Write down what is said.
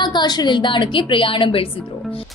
ಬಾಹ್ಯಾಕಾಶ ನಿಲ್ದಾಣಕ್ಕೆ ಪ್ರಯಾಣ ಬೆಳೆಸಿದ್ರು.